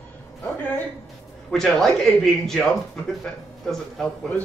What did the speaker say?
Okay. Which I like A being jump, but that doesn't help with.